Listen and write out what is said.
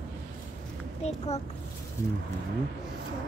Peacock. Угу.